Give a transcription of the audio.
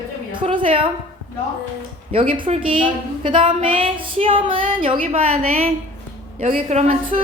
풀으세요. 여기 풀기. 그 다음에 시험은 여기 봐야 돼. 여기 그러면 to.